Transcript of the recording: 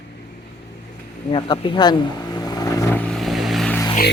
Nya kapihan.